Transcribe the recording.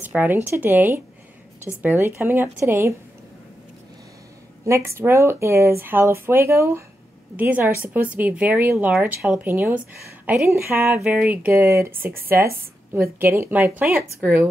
Sprouting today, just barely coming up today. Next row is Jalafuego. These are supposed to be very large jalapenos. I didn't have very good success with getting, my plants grew.